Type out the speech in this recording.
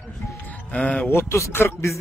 30-40 биздин.